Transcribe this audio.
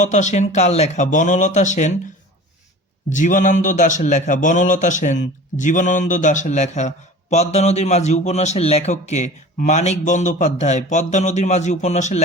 বনলতা সেন কার লেখা? বনলতা সেন জীবনানন্দ দাশের লেখা। বনলতা সেন জীবনানন্দ দাশের লেখা। পদ্মা নদীর মাঝি উপন্যাসের লেখক কে? মানিক বন্দ্যোপাধ্যায়। পদ্মা নদীর মাঝি উপন্যাসের।